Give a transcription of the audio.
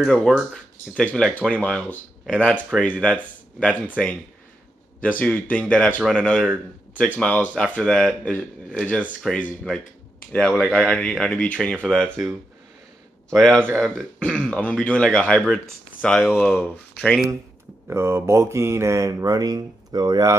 To work, it takes me like 20 miles, and that's crazy. That's insane. Just to think that I have to run another 6 miles after that, it's just crazy. Like, yeah, well, like I need to be training for that too. So yeah, I'm gonna be doing like a hybrid style of training, bulking and running. So yeah.